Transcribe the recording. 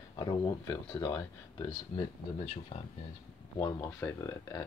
I don't want Phil to die, but the Mitchell family is one of my favourite.